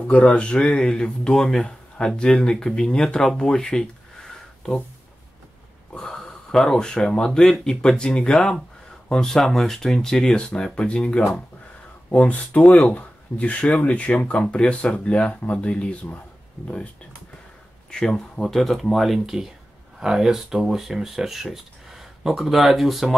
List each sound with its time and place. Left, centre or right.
0.1 s speech: centre
5.9 s speech: centre
17.9 s speech: centre